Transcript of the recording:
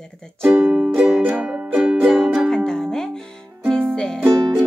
그래서 chin down up, up, down, up 한 다음에 T7.